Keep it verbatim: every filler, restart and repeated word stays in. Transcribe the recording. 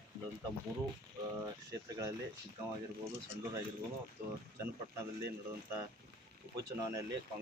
ನಡೆದಂಥ ಮೂರು ಆ, ಕ್ಷೇತ್ರಗಳಲ್ಲಿ ಶಿಗ್ಗಾಂವ್ ಆಗಿರ್ಬೋದು, ಸಂಡೂರು ಆಗಿರ್ಬೋದು ಮತ್ತು ಚನ್ನಪಟ್ಟಣದಲ್ಲಿ ನಡೆದಂಥ ಉಪಚುನಾವಣೆಯಲ್ಲಿ. ಕಾಂಗ್ರೆಸ್.